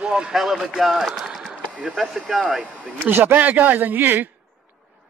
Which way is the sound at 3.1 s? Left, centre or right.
Right.